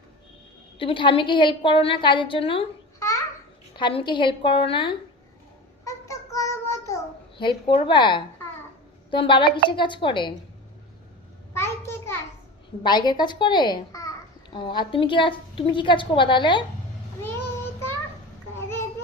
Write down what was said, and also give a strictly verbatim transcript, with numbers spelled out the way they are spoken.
তুমি ঠাম্মিকে হেল্প করো না কাজের জন্য? হ্যাঁ। ঠাম্মিকে হেল্প করো না? তো করবো তো। হেল্প করবা? হ্যাঁ। তোমার বাবা কিসের কাজ করে? বাইকে কাজ। বাইকের কাজ করে? হ্যাঁ। ও, আর তুমি কি কাজ তুমি কি কাজ করবা তাহলে? আমি এটা করে।